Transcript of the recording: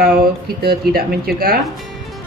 Kalau kita tidak mencegah.